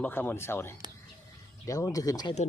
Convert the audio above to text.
บ่ครับ มื้อเช้านี่ เดี๋ยวผมจะขึ้นใส่ต้น